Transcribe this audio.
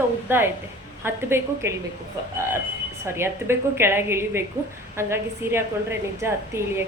ಉದ್ದ ಐತೆ, ಹತ್ತಬೇಕು ಕೆಳಿಬೇಕು, ಸಾರಿ, ಹತ್ತಬೇಕು ಕೆಳಗೆ ಇಳಿಬೇಕು. ಹಾಗಾಗಿ ಸೀರೆ ಹಾಕೊಂಡ್ರೆ ನಿಜ ಹತ್ತಿ ಇಳಿಯೋಕ್ಕೆ.